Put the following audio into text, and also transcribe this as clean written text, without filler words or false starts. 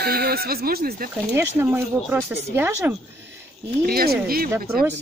Появилась возможность, да? Конечно, мы его просто свяжем и допросим.